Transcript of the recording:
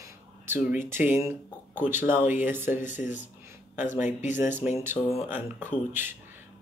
To retain Coach Laoye services as my business mentor and coach.